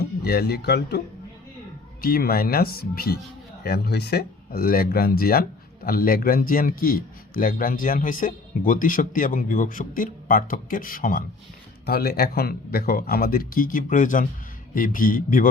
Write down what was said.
L equal to T minus V. L হইছে Lagrangian. আর Lagrangian কি? Lagrangian হইছে গতিশক্তি এবং বিভব শক্তির পার্থক্যের সমান। তাহলে এখন দেখো আমাদের কি কি প্রয়োজন। এই ভি বিভব।